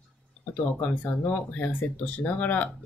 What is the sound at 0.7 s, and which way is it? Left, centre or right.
Speech, left.